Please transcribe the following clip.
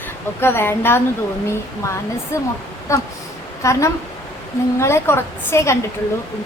ഒക്കെ വേണ്ടാന്ന് തോന്നി. മനസ്സ് മൊത്തം, കാരണം നിങ്ങളെ കുറച്ചേ കണ്ടിട്ടുള്ളൂ.